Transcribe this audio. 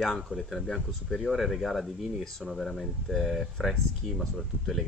Bianco, l'Etna Bianco Superiore regala dei vini che sono veramente freschi ma soprattutto eleganti.